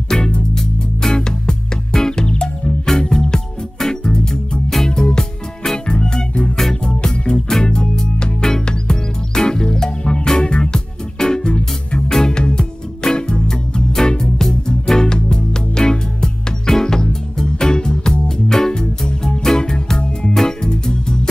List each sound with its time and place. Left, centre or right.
0.1 s music: centre